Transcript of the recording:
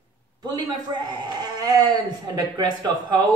Bully my friends! And the crest of hope.